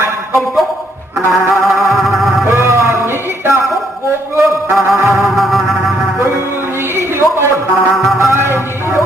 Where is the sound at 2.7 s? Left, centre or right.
Right.